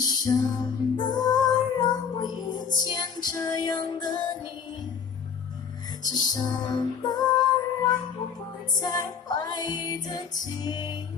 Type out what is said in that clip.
什么让我遇见这样的你？是什么让我不再怀疑自己？